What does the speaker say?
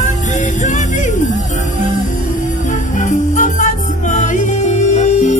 Amadzimai.